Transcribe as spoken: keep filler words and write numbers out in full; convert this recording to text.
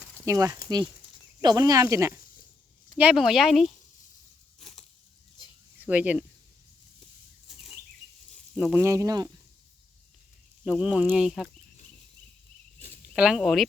ยังวะนี่ ดอกมันงามจังน่ะ ยายเบิ่งว่ายายนี่ สวยจัง ดอกบางใหญ่พี่น้อง ดอกม่วงใหญ่ครับ กำลังออกนี่